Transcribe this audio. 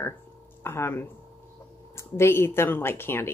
They eat them like candy.